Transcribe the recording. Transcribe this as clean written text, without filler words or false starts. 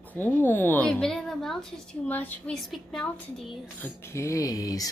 Cool. We've been in the mountains too much. We speak mountainese. Okay.